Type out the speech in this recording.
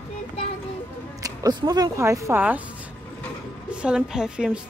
It's moving quite fast. Selling perfumes.